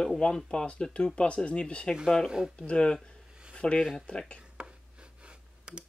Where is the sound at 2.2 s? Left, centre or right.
Centre.